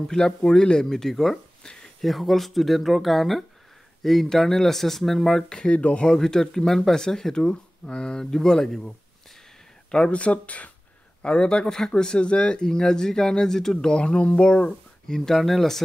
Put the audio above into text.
Fill up কৰিলে মেট্ৰিকৰ, সেইসকল ষ্টুডেণ্টৰ কাৰণে এই internal assessment mark সেই 10ৰ ভিতৰত কিমান পাইছে সেইটো দিব লাগিব। তাৰপিছত আৰু এটা কথা কৈছে যে ইংৰাজীৰ কাৰণে যিটো 10 নম্বৰ ইণ্টাৰনেল।